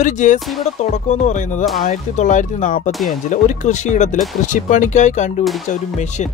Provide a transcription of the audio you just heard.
ഒരു JCBയുടെ തുടക്കം എന്ന് പറയുന്നത് 1945 ഒരു കൃഷിയിടത്തിൽ കൃഷിപ്പണിക്കായി കണ്ടുപിടിച്ച ഒരു മെഷീൻ.